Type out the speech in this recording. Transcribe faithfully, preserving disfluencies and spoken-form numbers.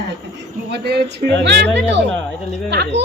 হ্যাঁ, এটা লিভে গেছে।